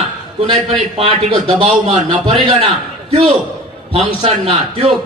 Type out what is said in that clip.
कुनै पनि पार्टीको दबाउमा नपरिकन त्यो फङ्सनमा त्यो।